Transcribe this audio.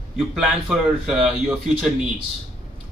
You plan for your future needs.